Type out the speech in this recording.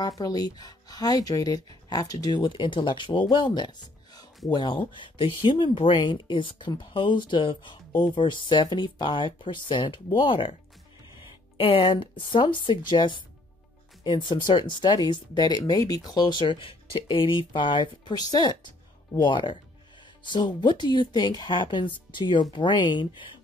Properly hydrated have to do with intellectual wellness? Well, the human brain is composed of over 75% water. And some suggest in some certain studies that it may be closer to 85% water. So what do you think happens to your brain